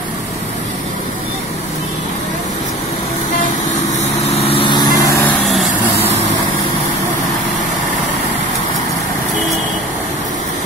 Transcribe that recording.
(no speech)